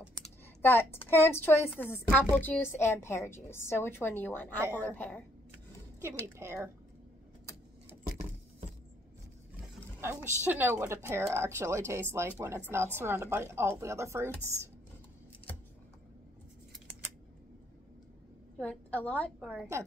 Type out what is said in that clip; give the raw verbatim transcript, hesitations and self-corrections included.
Got Parents' Choice. This is apple juice and pear juice. So which one do you want, apple or pear? Give me pear. I wish to know what a pear actually tastes like when it's not surrounded by all the other fruits. You want a lot or? That's